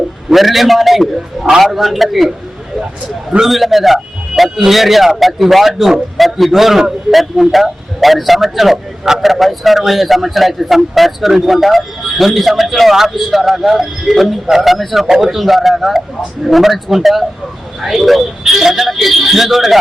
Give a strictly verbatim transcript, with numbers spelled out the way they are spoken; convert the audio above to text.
Early morning ఆరు గంటలకి two wheeler మీద ప్రతి ఏరియా, ప్రతి వార్డు, ప్రతి డోరు పట్టుకుంటా వారి సమస్యలు అక్కడ పరిష్కారం అయ్యే సమస్యలు అయితే సం- పరిష్కరించుకుంటా, కొన్ని సమస్యలు ఆఫీస్ ద్వారాగా, కొన్ని సమస్యలు ప్రభుత్వం ద్వారాగా వివరించుకుంటా ప్రజలకి చేదోడుగా.